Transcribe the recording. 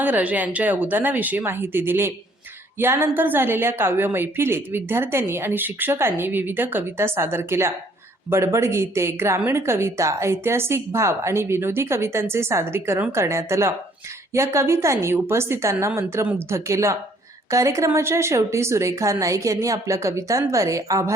कुसुमाग्रज यांच्या योगदानाविषयी माहिती दिली. यानंतर झालेल्या काव्य मैफिलीत विद्यार्थ्यांनी आणि शिक्षकांनी विविध कविता सादर केल्या. बडबड गीते, ग्रामीण कविता, ऐतिहासिक भाव आणि विनोदी कवितांचे सादरीकरण करण्यात आलं. या कवितांनी उपस्थितांना मंत्रमुग्ध केलं. कार्यक्रमाच्या शेवटी सुरेखा नाईक यांनी आपल्या कवितांद्वारे आभार.